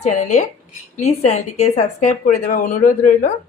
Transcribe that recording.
চ্যানেলে, প্লিজ চ্যানেলটিকে সাবস্ক্রাইব করে দেওয়ার অনুরোধ রইল।